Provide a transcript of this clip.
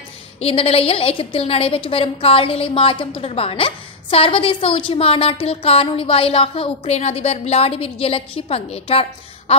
இந்த நிலையில் எகிப்தில் நடைபெற்று வரும் காலநிலை மாற்றம் தொடர்பான சர்வதேச உச்சி மாநாட்டில் காணொலி வாயிலாக உக்ரைன் அதிபர் விளாடிமிர் ஜெலன்ஸ்கி பங்கேற்றார்.